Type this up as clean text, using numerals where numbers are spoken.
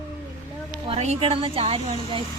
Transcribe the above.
ഉറങ്ങിക്കിടന്ന ചാരുവാണ് ഗൈസ്.